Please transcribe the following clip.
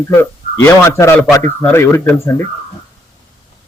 ఇంట్లో ఏం ఆచారాలు పాటిస్తున్నారో ఎవరికి తెలుసండి?